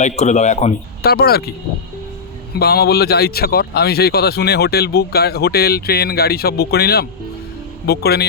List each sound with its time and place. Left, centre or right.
0.0 s speech: left
2.6 s speech: left